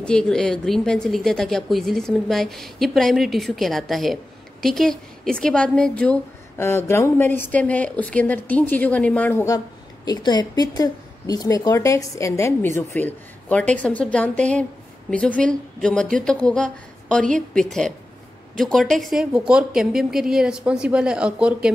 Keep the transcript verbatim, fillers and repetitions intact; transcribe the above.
एक green pen से लिख दिया ताकि आपको इजीली समझ में आए। ये प्राइमरी टिश्यू कहलाता है, ठीक है। इसके बाद में जो ग्राउंड मेरिस्टेम है उसके अंदर तीन चीजों का निर्माण होगा। एक तो है पिथ, बीच में cortex and then mesophyll. Cortex हम सब जानते हैं, मेसोफिल जो मध्योतक होगा, और ये पिथ है। जो कॉर्टेक्स है वो कॉर्क कैम्बियम के लिए रेस्पॉन्सिबल है और कॉर्क।